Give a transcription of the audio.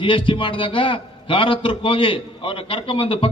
GST ಮಾಡಿದಾಗ car ಹತ್ರಕ್ಕೆ ಹೋಗಿ ಅವನ ಕರ್ಕೊಂಬಂದು.